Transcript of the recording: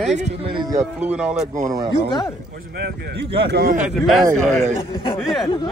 There's too many. You got flu and all that going around. You got it. Where's your mask at? You got it. You had your mask on. Hey.